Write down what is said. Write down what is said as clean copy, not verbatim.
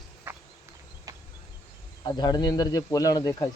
આ ઝાડની અંદર જે પોલાણ દેખાય છે.